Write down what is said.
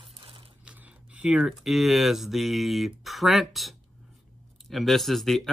Here is the print, and this is the